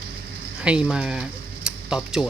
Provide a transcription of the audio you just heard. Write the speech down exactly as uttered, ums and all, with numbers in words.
ให้มา ตอบโจทย์